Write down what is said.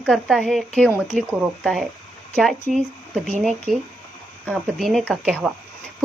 करता है, क़े मतली को रोकता है। क्या चीज़? पुदीने का कहवा।